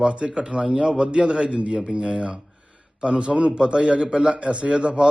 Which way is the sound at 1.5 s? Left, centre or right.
Right.